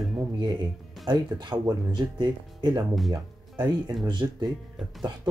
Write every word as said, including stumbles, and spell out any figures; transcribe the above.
الموميائي، أي تتحول من جثة إلى موميا، أي إنه الجثة بتحتفظ.